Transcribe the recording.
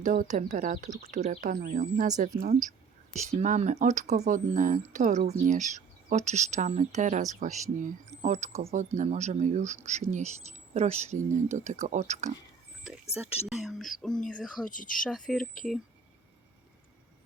Do temperatur, które panują na zewnątrz. Jeśli mamy oczko wodne, to również oczyszczamy teraz właśnie oczko wodne. Możemy już przynieść rośliny do tego oczka. Tutaj zaczynają już u mnie wychodzić szafirki.